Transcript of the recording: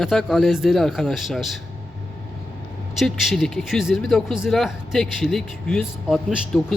Yatak alezleri arkadaşlar. Çift kişilik 229 lira, tek kişilik 169.